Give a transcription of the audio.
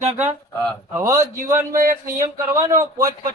કાકા, હા. હવે જીવનમાં એક નિયમ કરવાનો, 5.